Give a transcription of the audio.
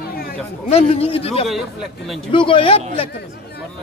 Nan nit ñi indi def Louga yëpp lekk nañ ci. Louga yëpp lekk na.